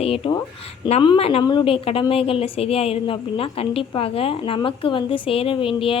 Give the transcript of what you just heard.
செய்யட்டும். நம்ம நம்மளுடைய கடமைகளில் சரியாக இருந்தோம் அப்படின்னா கண்டிப்பாக நமக்கு வந்து சேர வேண்டிய.